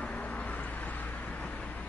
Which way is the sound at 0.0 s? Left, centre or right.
Left.